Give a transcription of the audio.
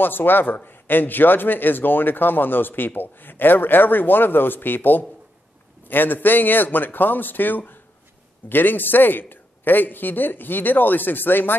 Whatsoever. And judgment is going to come on those people. Every one of those people. And the thing is, when it comes to getting saved, okay, he did all these things. So they might